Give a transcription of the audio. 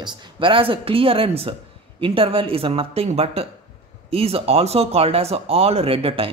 Whereas a clearance interval is nothing but is also called as all red time.